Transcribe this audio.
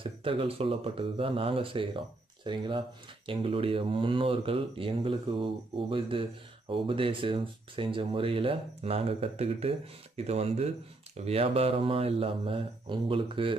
சித்தர்கள் சொல்லப்பட்டது தான் நாங்கள் செய்கிறோம். சரிங்களா? எங்களுடைய முன்னோர்கள் எங்களுக்கு உபதேசம் செஞ்ச முறையில் நாங்கள் கற்றுக்கிட்டு இதை வந்து வியாபாரமாக இல்லாமல் உங்களுக்கு.